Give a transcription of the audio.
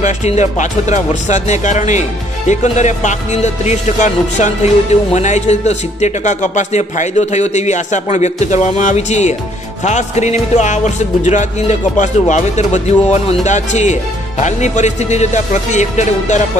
સૌરાષ્ટ્રની અંદર પાછોતરા વરસાદને કારણે એકંદરે પાકની અંદર 30% નુકસાન થયું તેવું મનાય છે, તો 70% કપાસને ફાયદો થયો તેવી આશા પણ વ્યક્ત કરવામાં આવી છે. ખાસ કરીને મિત્રો, આ વર્ષે ગુજરાતની અંદર કપાસનું વાવેતર વધ્યું હોવાનો અંદાજ છે. હાલની પરિસ્થિતિ જોતા પ્રતિ હેક્ટરે ઉતારા.